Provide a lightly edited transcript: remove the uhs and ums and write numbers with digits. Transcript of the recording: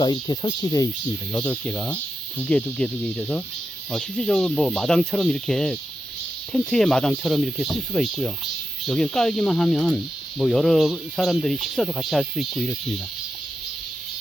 이렇게 설치되어 있습니다. 8개가 2개, 2개, 2개 이래서 실질적으로 뭐 마당처럼 이렇게 텐트의 마당처럼 이렇게 쓸 수가 있고요. 여기는 깔기만 하면 뭐 여러 사람들이 식사도 같이 할 수 있고 이렇습니다.